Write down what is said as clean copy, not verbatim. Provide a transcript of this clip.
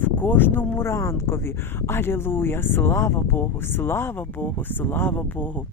В кожному ранкові. Алілуя! Слава Богу, слава Богу, слава Богу!